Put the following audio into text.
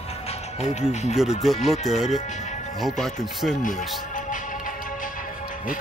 Hope you can get a good look at it. I hope I can send this.